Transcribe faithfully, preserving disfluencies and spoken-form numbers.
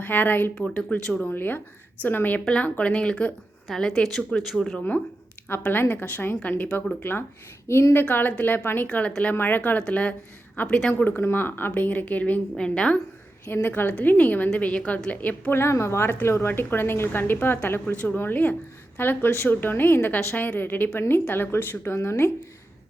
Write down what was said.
Hair oil போட்டு குளிச்சு விடுவோம் இல்லையா? ஸோ நம்ம எப்போல்லாம் குழந்தைங்களுக்கு தலை தேய்ச்சி குளிச்சு விடுறோமோ அப்போல்லாம் இந்த கஷாயம் கண்டிப்பாக கொடுக்கலாம். இந்த காலத்தில், பனிக்காலத்தில், மழை காலத்தில் அப்படி தான் கொடுக்கணுமா அப்படிங்கிற கேள்வியும் வேண்டாம். எந்த காலத்துலேயும் நீங்கள் வந்து வெய்ய காலத்தில் எப்போல்லாம் நம்ம வாரத்தில் ஒரு வாட்டி குழந்தைங்களுக்கு கண்டிப்பாக தலை குளிச்சு விடுவோம் இல்லையா? தலை குளிச்சு விட்டோன்னே இந்த கஷாயம் ரெடி பண்ணி தலை குளிச்சு விட்டு வந்தோடனே.